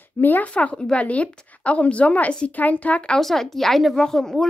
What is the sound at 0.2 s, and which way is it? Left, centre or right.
Speech, left.